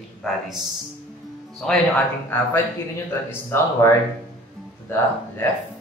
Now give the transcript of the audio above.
Bodies. So ngayon, yung ating 5 kilonewton is downward to the left.